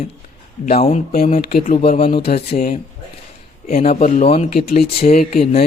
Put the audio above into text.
Down payment કેટલું ભરવાનું થશે, એના પર લોન કેટલી છે કે નહીં.